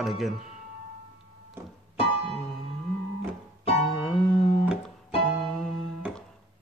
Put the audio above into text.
Again.